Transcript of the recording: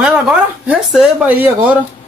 Ela agora? Receba aí agora.